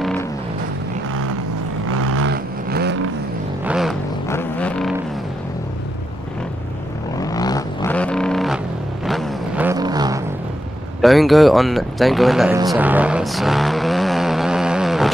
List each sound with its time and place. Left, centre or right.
0.0 s vehicle: centre
1.9 s vehicle: right
3.6 s vehicle: centre
7.2 s vehicle: centre
11.0 s speech: centre